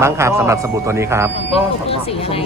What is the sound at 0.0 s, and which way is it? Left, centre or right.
A man's voice, centre.